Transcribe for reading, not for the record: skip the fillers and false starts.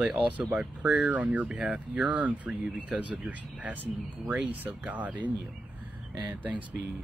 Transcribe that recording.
They also by prayer on your behalf yearn for you because of your surpassing grace of God in you. And thanks be